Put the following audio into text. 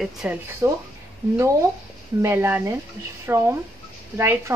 itself. So no melanin from right from